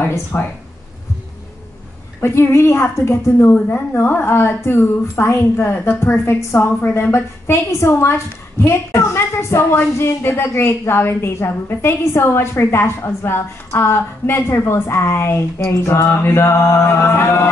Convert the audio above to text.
Hardest part. But you really have to get to know them, no? To find the perfect song for them. But thank you so much. Hit Mentor So Wonjin did a great job in Deja Vu. But thank you so much for Dash as well. Mentor Bullseye. There you go. 감사합니다.